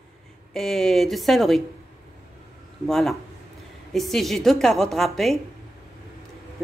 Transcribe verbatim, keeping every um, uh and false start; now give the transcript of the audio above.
Et du céleri. Voilà. Ici, j'ai deux carottes râpées.